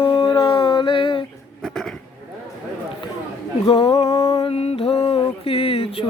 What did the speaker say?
গন্ধ কিছু।